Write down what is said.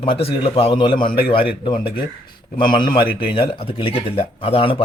മറ്റ് സീഡുകൾ പാകുന്ന പോലെ മണ്ടയ്ക്ക് വാരിയിട്ട് മണ്ടയ്ക്ക് മണ്ണ് മാറിയിട്ട് കഴിഞ്ഞാൽ അത് കിളിക്കത്തില്ല. അതാണ്.